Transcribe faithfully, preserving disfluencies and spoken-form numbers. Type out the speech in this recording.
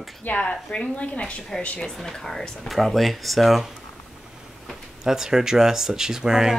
Yeah, bring like an extra pair of shoes in the car or something. Probably. So that's her dress that she's wearing.